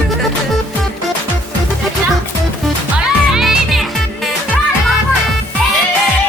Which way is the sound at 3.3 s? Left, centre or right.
Centre.